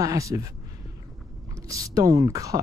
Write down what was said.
Massive stone cut.